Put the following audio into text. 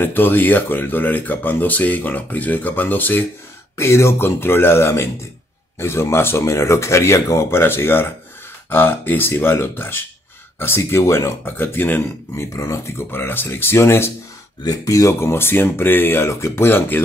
Estos días, con el dólar escapándose, con los precios escapándose, pero controladamente. Eso es más o menos lo que harían como para llegar a ese balotaje. Así que bueno, acá tienen mi pronóstico para las elecciones. Les pido, como siempre, a los que puedan que